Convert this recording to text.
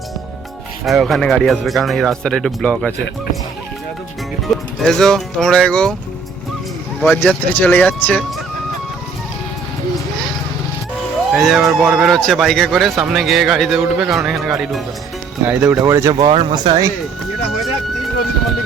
আর ওখানে গাড়ি আসবে, কারণ এই রাস্তাটা একটু ব্লক আছে। এসো তোমরা এগো, বরযাত্রী চলে যাচ্ছে। এই যে এবার বর বেরোচ্ছে বাইকে করে, সামনে গিয়ে গাড়িতে উঠবে, কারণ এখানে গাড়ি ঢুকবে। গাড়িতে উঠে পড়েছে বর মশাই।